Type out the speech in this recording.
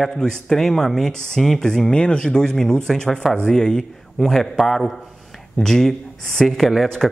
Método extremamente simples, em menos de 2 minutos a gente vai fazer aí um reparo de cerca elétrica.